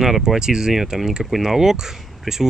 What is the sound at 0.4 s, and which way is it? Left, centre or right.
Speech, right.